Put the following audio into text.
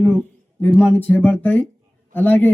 నిర్మాణం చేయబడతాయి. అలాగే.